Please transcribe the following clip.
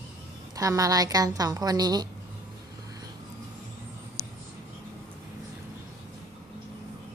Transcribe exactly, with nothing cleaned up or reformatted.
ทำอะไรกันสองคนนี้